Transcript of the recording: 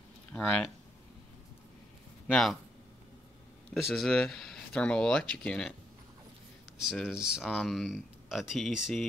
Alright. Now, this is a thermoelectric unit. This is a TEC